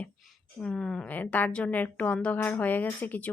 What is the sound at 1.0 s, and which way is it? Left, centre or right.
Speech, left.